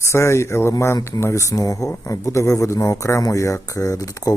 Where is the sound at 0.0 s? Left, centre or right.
Left.